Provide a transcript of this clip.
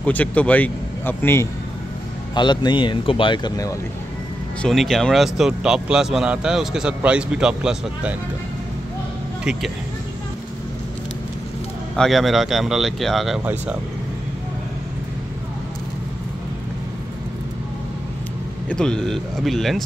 कुछ एक तो भाई अपनी हालत नहीं है इनको बाय करने वाली। सोनी कैमरास तो टॉप क्लास बनाता है, उसके साथ प्राइस भी टॉप क्लास रखता है इनका। ठीक है, आ गया मेरा कैमरा लेके आ गए भाई साहब। ये तो अभी लेंस।